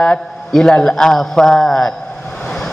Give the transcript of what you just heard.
ilal afat.